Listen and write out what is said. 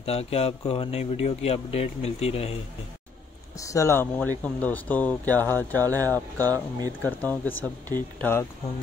ताकि आपको हर नई वीडियो की अपडेट मिलती रहे। अस्सलामुअलैकुम दोस्तों, क्या हाल चाल है आपका? उम्मीद करता हूँ कि सब ठीक ठाक होंगे।